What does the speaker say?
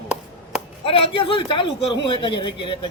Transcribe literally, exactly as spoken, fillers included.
અરે અગિયારસો ચાલુ કર, હું એક હજાર, એક હજાર, એક હજાર.